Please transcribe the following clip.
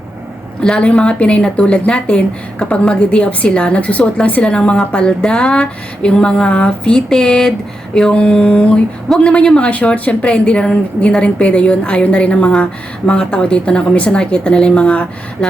Lalo yung mga Pinay na tulad natin, kapag magdi-day off sila, nagsusuot lang sila ng mga palda, yung mga fitted, yung wag naman yung mga shorts, syempre hindi na rin pwede yun. Ayaw na rin ng mga tao dito na kung minsan nakikita nila yung mga